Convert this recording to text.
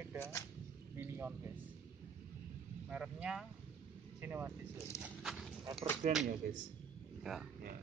Sepeda Minion guys. Mereknya sini Mas Disu. Evergreen ya guys. Ya. Ya.